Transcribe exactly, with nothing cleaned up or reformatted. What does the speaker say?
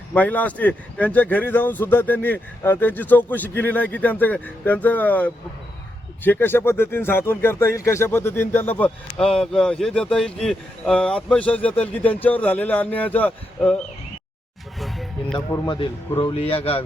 महिला असती, त्यांच्या घरी जाऊन सुद्धा त्यांनी अ, त्यांची चौकशी केली नाही की त्यांचं त्यांचं अ, हे कशा पद्धतीने सांत्वन करता येईल, कशा पद्धतीने त्यांना प- अ, ग- हे देता येईल की अ, आत्मविश्वास देता येईल की त्यांच्यावर झालेल्या अन्यायाचा अ, इंदापूरमधील कुरवली या गावी.